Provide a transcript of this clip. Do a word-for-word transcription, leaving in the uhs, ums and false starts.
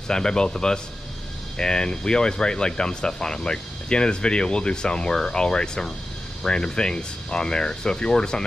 Signed by both of us. And we always write like dumb stuff on them. Like at the end of this video, we'll do some where I'll write some random things on there. So if you order something